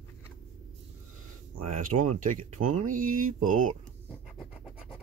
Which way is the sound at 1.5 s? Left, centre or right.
Right.